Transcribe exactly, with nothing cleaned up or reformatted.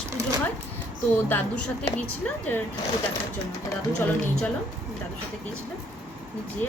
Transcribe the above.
পুজো হয়, তো দাদুর সাথে গিয়েছিলাম যে ঠাকুর দেখার জন্য। তো দাদু চলো নিয়ে চলো, দাদুর সাথে গিয়েছিলাম, যেয়ে।